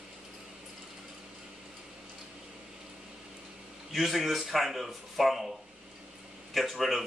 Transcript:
Using this kind of funnel gets rid of